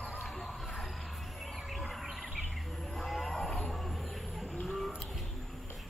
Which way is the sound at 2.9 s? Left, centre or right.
Centre.